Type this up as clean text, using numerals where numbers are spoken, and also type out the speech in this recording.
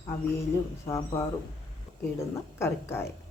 അവിയലും സാമ്പാറും ഒക്കെ ഇടുന്ന കറിക്കായ.